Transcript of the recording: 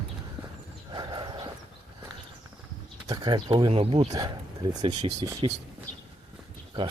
Така, як повинно бути, 36,6.